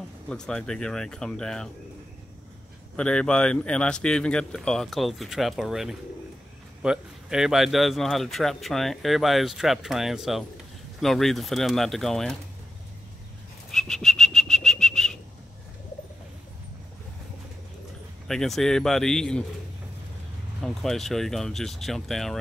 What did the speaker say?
Looks like they get ready to come down. But everybody, and I still even got the, oh, I closed the trap already. But everybody does know how to trap train. Everybody is trap trained, so no reason for them not to go in. They can see everybody eating. I'm quite sure you're going to just jump down.